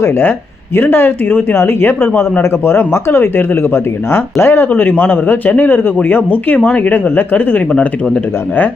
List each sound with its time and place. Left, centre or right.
0.0 s speech: left